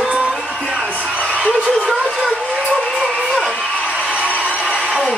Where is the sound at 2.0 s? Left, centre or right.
Centre.